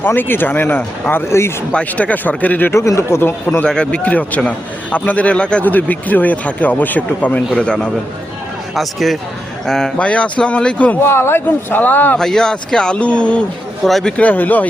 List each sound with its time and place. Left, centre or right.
0.0 s a man's voice: left
1.3 s speech: left
1.7 s a man's voice: centre
2.7 s a man's voice: left
3.6 s a man's voice: centre
7.5 s speech: centre
8.7 s speech: centre
10.0 s speech: centre
11.0 s speech: left
12.1 s speech: centre
13.8 s speech: centre
14.2 s a man's voice: left